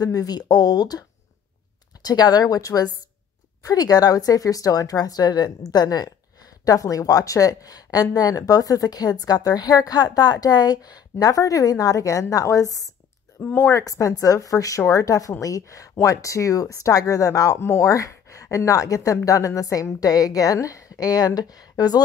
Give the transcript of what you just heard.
the movie Old together, which was pretty good. I would say if you're still interested, then definitely watch it. And then both of the kids got their hair cut that day. Never doing that again. That was more expensive for sure. Definitely want to stagger them out more and not get them done in the same day again. And it was a